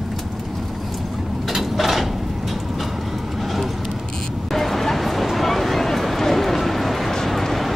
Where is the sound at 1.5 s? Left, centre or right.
Centre.